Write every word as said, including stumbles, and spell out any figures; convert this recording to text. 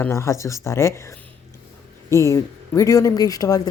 ಹಸಿಸ್ತಾರೆ. ಈ ವಿಡಿಯೋ ನಿಮಗೆ ಇಷ್ಟವಾಗಿದ್ರೆ.